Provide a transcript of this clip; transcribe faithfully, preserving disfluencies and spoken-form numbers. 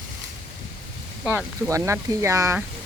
ก็สวนนัทยา